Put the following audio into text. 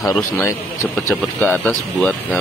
Harus naik cepet-cepet ke atas buat.